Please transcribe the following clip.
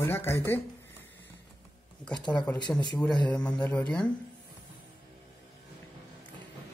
Hola, cállate. Acá está la colección de figuras de The Mandalorian.